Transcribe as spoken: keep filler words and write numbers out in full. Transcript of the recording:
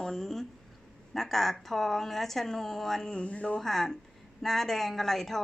น หน้ากากทองเนื้อชนวน โลหะ หน้าแดงกระไหลทอง